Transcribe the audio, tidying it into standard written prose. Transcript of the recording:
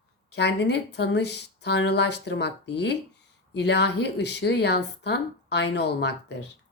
Kendini tanrılaştırmak değil, ilahi ışığı yansıtan ayna olmaktır.